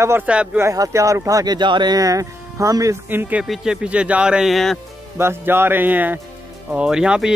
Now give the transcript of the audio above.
Driver साहब जो है हथियार उठा के जा रहे हैं, हम इनके पीछे पीछे जा रहे हैं, बस जा रहे हैं। और यहाँ पे।